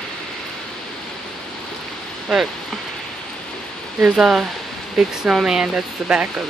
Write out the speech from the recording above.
Look, there's a big snowman. That's the back of